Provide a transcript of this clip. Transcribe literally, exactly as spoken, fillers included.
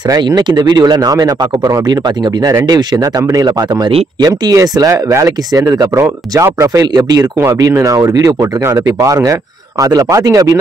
இன்னைக்கு இந்த வீடியோல நாம என்ன பார்க்க போறோம் அப்படின்னு பாத்தீங்க அப்படின்னா ரெண்டே விஷயம் தான். தம்பனையில பார்த்த மாதிரி எம்டிஎஸ்ல வேலைக்கு சேர்ந்ததுக்கு அப்புறம் ஜாப் ப்ரொஃபைல் எப்படி இருக்கும் அப்படின்னு நான் ஒரு வீடியோ போட்டிருக்கேன், அதை போய் பாருங்க. அதுல பாத்தீங்க அப்படின்னா.